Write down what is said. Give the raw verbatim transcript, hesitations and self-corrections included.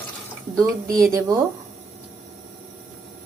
দুধ দিয়ে দেব।